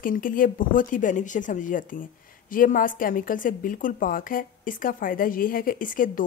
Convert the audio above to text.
Skin के लिए बहुत ही बेनिफिशियल समझी जाती हैं। ये मास्क केमिकल से बिल्कुल पाक है। इसका फ़ायदा ये है कि इसके दो।